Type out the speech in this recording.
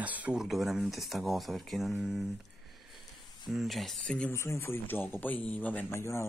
Assurdo veramente sta cosa, perché non, cioè, segniamo solo in fuorigioco. Poi vabbè, Mayoral